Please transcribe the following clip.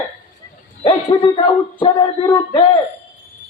এই জীবিকা উচ্ছেদের বিরুদ্ধে।